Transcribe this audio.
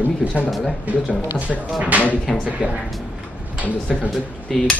咁呢條槍帶咧，亦都仲有黑色同埋 Multicam 色嘅，咁就適合一啲。